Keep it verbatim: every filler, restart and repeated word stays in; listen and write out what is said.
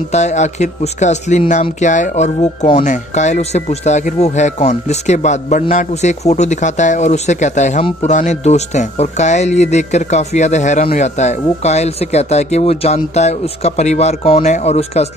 है आखिर उसका असली नाम क्या है और वो कौन है। कायल उससे पूछता है आखिर वो है कौन, जिसके बाद बर्नार्ड उसे एक फोटो दिखाता है और उससे कहता है हम पुराने दोस्त हैं। और कायल ये देखकर काफी ज्यादा हैरान हो जाता है। वो कायल से कहता है कि वो जानता है उसका परिवार कौन है और उसका असली।